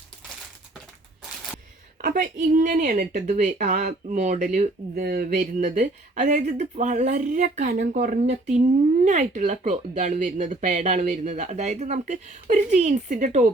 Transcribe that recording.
അപ്പം ഇങ്ങനെയാണ് കേട്ടോ ഇത് ആ മോഡല് വരുന്നത്. അതായത് ഇത് വളരെ കനം കുറഞ്ഞ തിന്നായിട്ടുള്ള ഇതാണ് വരുന്നത്, പാഡാണ് വരുന്നത്. അതായത് നമുക്ക് ഒരു ജീൻസിന്റെ ടോപ്പ്.